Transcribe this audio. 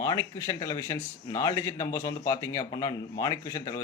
Manik vision televisions 4 digit numbers வந்து பார்த்தீங்க அப்படின்னா மாணிக் விஷன்.